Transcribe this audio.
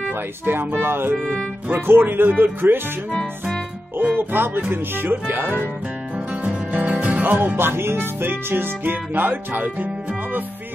Place down below, where according to the good Christians, all the publicans should go. Oh, but his features give no token of a fear.